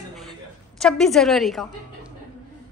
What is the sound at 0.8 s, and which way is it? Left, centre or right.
Speech, centre.